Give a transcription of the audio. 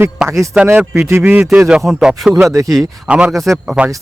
ঠিক পাকিস্তানের পৃথিবীতে যখন টকশোগুলো দেখি, আমার কাছে পাকিস্তান।